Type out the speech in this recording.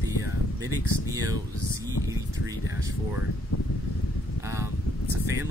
The Minix Neo Z83-4. It's a fan.